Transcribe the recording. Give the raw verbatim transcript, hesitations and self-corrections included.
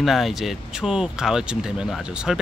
이제 초가을쯤 되면 아주 설백.